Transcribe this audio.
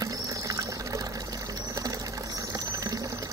(no speech)